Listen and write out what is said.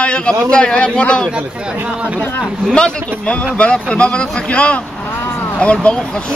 רבותיי, היה פה לא. מה זה, מה ועדת חקירה? אבל ברוך השם.